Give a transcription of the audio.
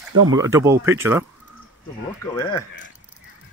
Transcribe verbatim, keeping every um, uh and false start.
Don, we've got a double picture though. Double look up, yeah.